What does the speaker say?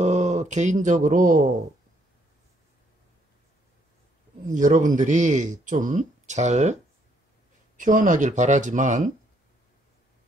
개인적으로 여러분들이 좀 잘 표현하길 바라지만.